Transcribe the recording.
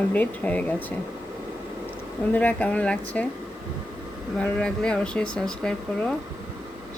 Complete হয়ে গেছে। বন্ধুরা, কেমন লাগছে? ভালো লাগলে অবশ্যই সাবস্ক্রাইব করো।